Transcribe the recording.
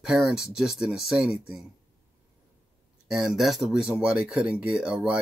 Parents just didn't say anything. And that's the reason why they couldn't get a